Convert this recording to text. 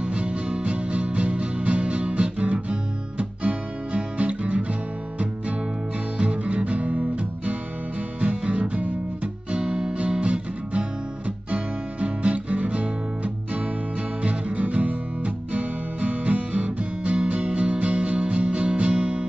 (no speech)